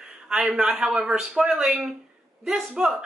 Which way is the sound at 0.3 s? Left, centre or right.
Centre.